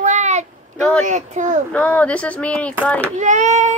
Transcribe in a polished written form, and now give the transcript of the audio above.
No, Do it too. No, this is me and Hikari. No.